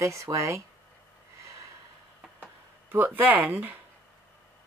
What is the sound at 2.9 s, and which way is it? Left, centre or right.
Speech, right.